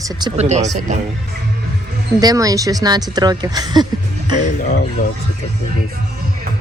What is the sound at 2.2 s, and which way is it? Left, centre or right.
Speech, centre.